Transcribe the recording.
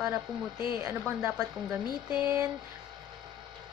Para pumuti? Ano bang dapat kong gamitin?